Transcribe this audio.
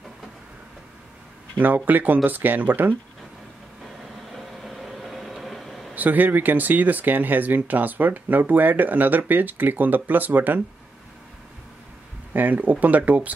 Now click on the scan button. So here we can see the scan has been transferred. Now to add another page, click on the plus button and open the top.